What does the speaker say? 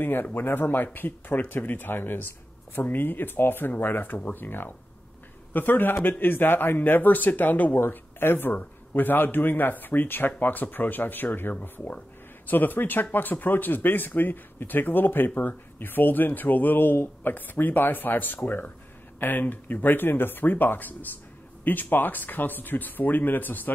At whenever my peak productivity time is. For me, it's often right after working out. The third habit is that I never sit down to work ever without doing that three checkbox approach I've shared here before. So the three checkbox approach is basically you take a little paper, you fold it into a little like 3 by 5 square, and you break it into three boxes. Each box constitutes 40 minutes of study.